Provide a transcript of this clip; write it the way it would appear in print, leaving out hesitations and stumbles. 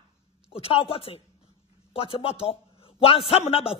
Kotwa wo kɔte. Kɔte bɔtɔ. Wansam na ba.